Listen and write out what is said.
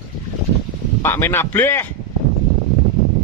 Pak Menableh.